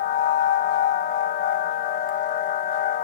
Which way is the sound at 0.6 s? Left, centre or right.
Left.